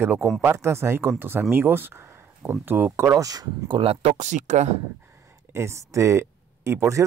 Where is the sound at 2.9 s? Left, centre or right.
Right.